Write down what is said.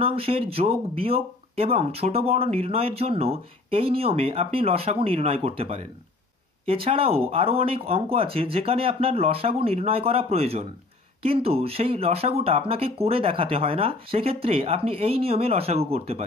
ভগ্নাংশের যোগ বিয়োগ এবং ছোট বড় নির্ণয়ের জন্য এই নিয়মে আপনি লসাগু নির্ণয় করতে পারেন। এছাড়াও আরও অনেক অঙ্ক আছে যেখানে আপনার লসাগু নির্ণয় করা প্রয়োজন, কিন্তু সেই লসাগুটা আপনাকে করে দেখাতে হয় না, সেক্ষেত্রে আপনি এই নিয়মে লসাগু করতে পারেন।